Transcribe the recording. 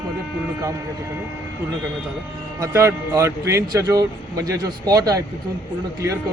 मध्ये पूर्ण काम या ठिकाणी पूर्ण करण्यात आलं. आता ट्रेनचा जो म्हणजे जो स्पॉट आहे तिथून पूर्ण क्लिअर करून.